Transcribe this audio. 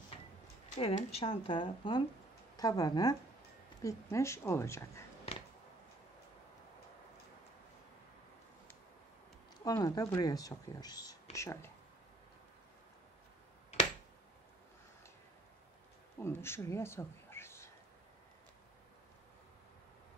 Benim çantamın tabanı bitmiş olacak. Onu da buraya sokuyoruz. Şöyle. Bunu da şuraya sokuyoruz.